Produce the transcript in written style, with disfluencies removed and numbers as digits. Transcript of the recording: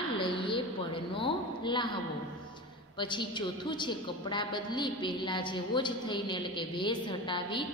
લઈએ પળનો લહાવો. પછી ચોથું છે, કપડાં બદલી પહેલાં જેવો જ થઈને, એટલે કે વેશ હટાવી.